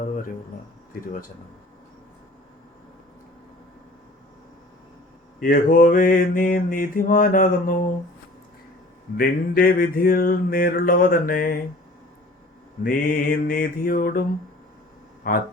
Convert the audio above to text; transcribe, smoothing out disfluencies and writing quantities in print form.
വരെയുള്ള തിരുവചനം. യഹോവേ, നീ നീതിമാനാകുന്നു, നിന്റെ വിധികൾ നേരുള്ളവ തന്നെ. നീ നീതിയോടും.